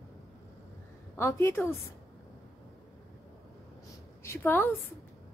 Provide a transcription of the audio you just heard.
Afiyet olsun. Şifa olsun.